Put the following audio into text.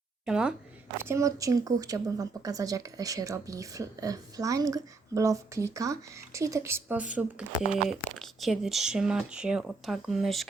Siema. W tym odcinku chciałbym Wam pokazać, jak się robi flying blow clicka, czyli taki sposób, kiedy trzymacie o tak myszkę.